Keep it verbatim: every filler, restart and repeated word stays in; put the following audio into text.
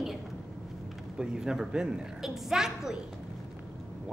But you've never been there. Exactly.